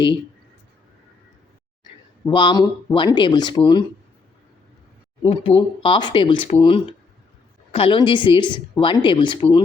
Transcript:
వాము 1 table spoon, ఉప్పు half table spoon, kalonji seeds 1 table spoon.